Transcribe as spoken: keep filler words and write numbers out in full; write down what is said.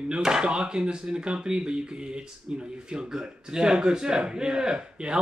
No stock in this in the company, but you can, it's you know you feel good. It's a Yeah, feel good story. yeah, yeah, yeah. Yeah.